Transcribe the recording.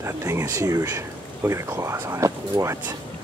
That thing is huge. Look at the claws on it. What?